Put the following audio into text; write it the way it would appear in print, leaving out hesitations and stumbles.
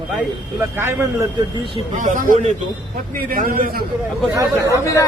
बाई, तुला काय म्हणलं तो डीसीपी का कोण येतो? पत्नी.